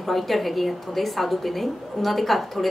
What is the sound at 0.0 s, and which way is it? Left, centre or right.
A woman's voice, centre.